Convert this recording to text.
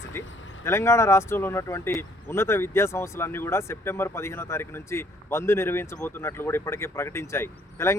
తెలంగాణ రాష్ట్రంలో ఉన్నటువంటి ఉన్నత విద్యా సంస్థలన్నీ కూడా సెప్టెంబర్ 15వ తారీఖు నుంచి బంద్ నిర్వహించబోతున్నట్లు కూడా ఇప్పటికే ప్రకటించాయి. తెలంగాణ.